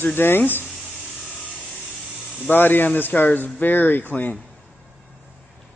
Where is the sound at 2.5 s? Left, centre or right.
Left.